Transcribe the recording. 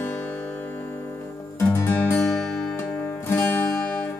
(no speech)